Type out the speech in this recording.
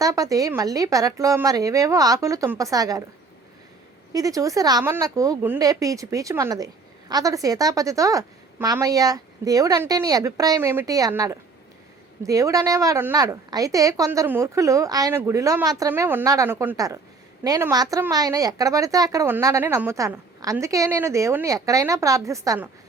సీతాపతి మళ్ళీ పెరట్లో మరేవేవో ఆకులు తుంపసాగాడు. ఇది చూసి రామన్నకు గుండె పీచు పీచుమన్నది. అతడు సీతాపతితో, మామయ్య, దేవుడంటే నీ అభిప్రాయం ఏమిటి అన్నాడు. దేవుడనేవాడున్నాడు. అయితే కొందరు మూర్ఖులు ఆయన గుడిలో మాత్రమే ఉన్నాడు అనుకుంటారు. నేను మాత్రం ఆయన ఎక్కడ పడితే అక్కడ ఉన్నాడని నమ్ముతాను. అందుకే నేను దేవుణ్ణి ఎక్కడైనా ప్రార్థిస్తాను.